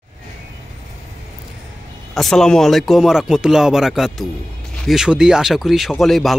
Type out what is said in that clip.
আসসালামু আলাইকুম রহমতুল্লাহ বারাকাতু। প্রিয় সুধী, আশা করি সকলেই ভালো।